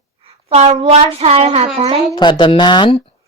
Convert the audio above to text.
For what had happened. For the man.